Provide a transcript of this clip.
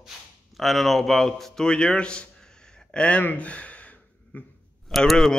I don't know, about 2 years, and I really